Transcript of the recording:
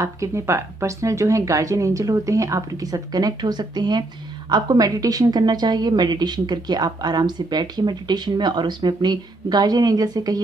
आपके अपने पर्सनल जो है गार्जियन एंजल होते हैं, आप उनके साथ कनेक्ट हो सकते हैं। आपको मेडिटेशन करना चाहिए। मेडिटेशन करके आप आराम से बैठिए मेडिटेशन में और उसमें अपने गार्जियन एंजल से कहिए।